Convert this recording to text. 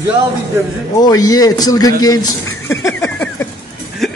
Oh yeah, çılgın genç.